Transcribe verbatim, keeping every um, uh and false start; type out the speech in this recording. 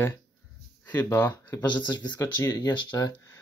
Chyba, chyba że coś wyskoczy jeszcze.